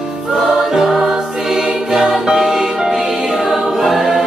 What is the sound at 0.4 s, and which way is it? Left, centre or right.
Music, centre.